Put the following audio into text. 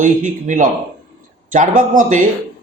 দৈহিক মিলন। চার্বাক মতে।